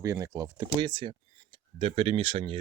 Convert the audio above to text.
Виникла в теплиці, де перемішані.